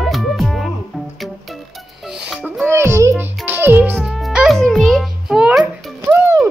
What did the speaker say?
What's wrong? Luigi keeps asking me for food.